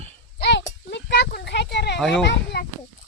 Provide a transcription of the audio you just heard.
मीठ टाकून खायचं रे. अयो. भारी लागतं.